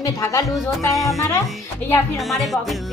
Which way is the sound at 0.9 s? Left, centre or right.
Centre.